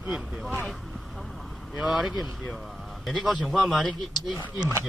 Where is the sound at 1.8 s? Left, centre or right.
Centre.